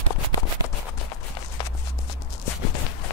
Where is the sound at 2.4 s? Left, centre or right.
Left.